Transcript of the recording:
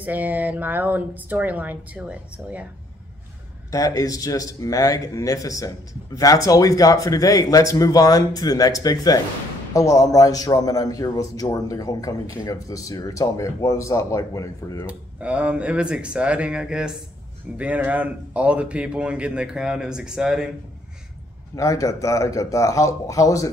And my own storyline to it, so yeah. That is just magnificent. That's all we've got for today. Let's move on to the next big thing. Hello, I'm Ryan Strum, and I'm here with Jordan, the homecoming king of this year. Tell me, what was that like winning for you? It was exciting, I guess. Being around all the people and getting the crown, it was exciting. I get that, I get that. How is it